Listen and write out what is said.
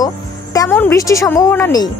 তেমন বৃষ্টির সম্ভাবনা নেই।